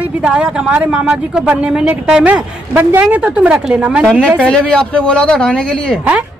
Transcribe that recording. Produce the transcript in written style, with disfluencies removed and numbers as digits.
विधायक हमारे मामा जी को बनने में एक टाइम है, बन जाएंगे तो तुम रख लेना। मैंने पहले भी आपसे बोला था हटाने के लिए है?